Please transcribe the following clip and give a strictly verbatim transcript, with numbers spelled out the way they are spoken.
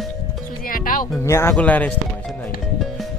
सुजी आँटा हौ। यहाँ आगो लाएर यस्तो भएछ नि त अहिले चाहिँ।